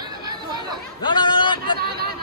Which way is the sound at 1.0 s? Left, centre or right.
Centre.